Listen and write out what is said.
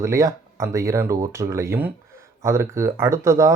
இல்லையா, அந்த இரண்டு ஒற்றுகளையும் அதற்கு அடுத்ததாக.